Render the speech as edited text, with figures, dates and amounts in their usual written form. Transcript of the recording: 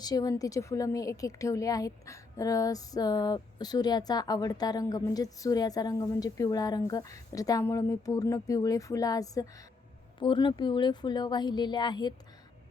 शेवंतीचे फुलं मी एक एक ठेवले आहेत. तर सूर्याचा आवडता रंग म्हणजेच सूर्याचा रंग म्हणजे पिवळा रंग, तर त्यामुळं मी पूर्ण पिवळे फुलं आज पूर्ण पिवळे फुलं वाहिलेले आहेत.